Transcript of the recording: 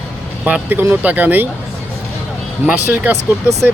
বাড়তি কোনো টাকা নেই, মাসের কাজ করতেছে।